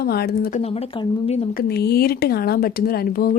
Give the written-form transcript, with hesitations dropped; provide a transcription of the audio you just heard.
ആടുന്നതൊക്കെ നമ്മുടെ കൺമുമ്പിൽ നമുക്ക് നേരിട്ട് കാണാൻ പറ്റുന്നൊരു അനുഭവം.